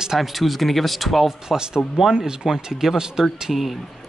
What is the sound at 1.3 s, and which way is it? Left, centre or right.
Speech, centre.